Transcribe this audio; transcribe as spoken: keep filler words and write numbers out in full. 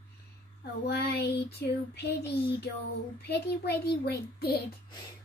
Away to pity do, pity weddy wedded.